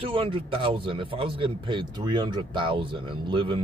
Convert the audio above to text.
200,000, if I was getting paid 300,000 and living